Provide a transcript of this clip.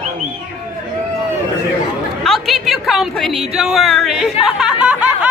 I'll keep you company, don't worry.